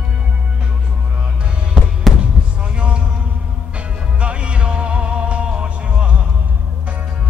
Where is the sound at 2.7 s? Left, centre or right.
Right.